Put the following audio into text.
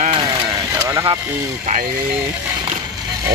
เจอแล้วครับนี่ไก่